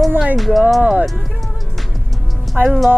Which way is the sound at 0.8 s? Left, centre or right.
Right.